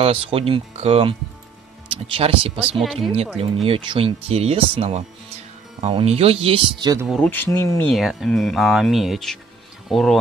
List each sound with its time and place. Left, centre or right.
0.0 s speech: right
2.6 s speech: centre
3.6 s speech: centre
7.1 s speech: centre